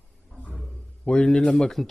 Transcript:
Wayenni lamma kent.